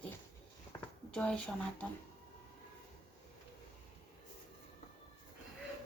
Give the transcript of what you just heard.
জয় সনাতন।